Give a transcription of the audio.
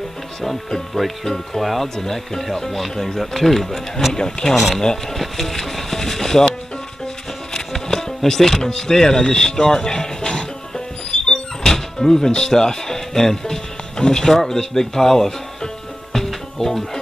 Sun could break through the clouds and that could help warm things up too, but I ain't gonna count on that. So I was thinking instead I just start moving stuff, and I'm gonna start with this big pile of old